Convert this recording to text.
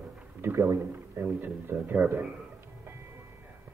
Duke Ellington's Caravan.